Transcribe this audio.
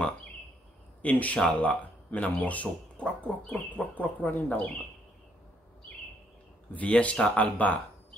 Inshallah, n bɛna morceau kura kura kura kura kura kuranin d'aw ma. Fiesta Alba.